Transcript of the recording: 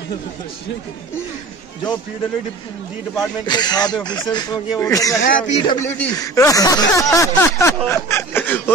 जो PWD department के साहब ऑफिसर होंगे वो। PWD।